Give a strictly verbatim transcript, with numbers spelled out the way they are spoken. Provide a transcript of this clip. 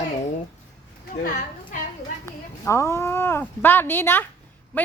หมู ลูกสาวลูกสาวอยู่บ้านพี่ อ๋อ บ้านนี้นะ